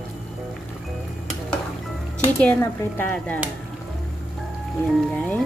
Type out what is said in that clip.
Chicken apritada. Ayan guys.